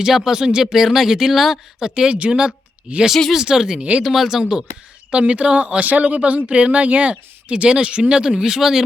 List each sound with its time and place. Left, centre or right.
0.0 s speech: centre
1.8 s speech: centre
2.9 s speech: right
3.3 s speech: centre
5.1 s speech: right